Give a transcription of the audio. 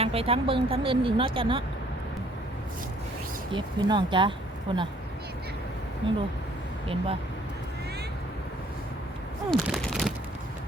างไปทั้งเบิงทั้งอื่นอีกเนาะจ้ะเนาะ เก็บพี่น้องจ้ะคนน่ะ มึงดู เห็นบ่